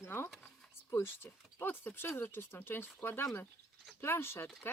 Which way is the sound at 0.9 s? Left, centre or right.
Left.